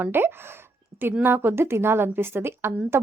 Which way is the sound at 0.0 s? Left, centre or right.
Right.